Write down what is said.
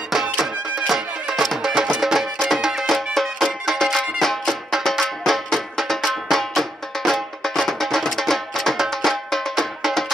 (no speech)